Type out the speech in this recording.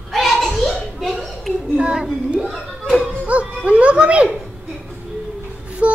Oh, one more coming.